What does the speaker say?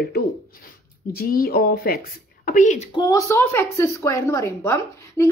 To g of x. അപ്പൊ ഈ cos of X square എന്ന് പറയുമ്പം നിങ്ങൾ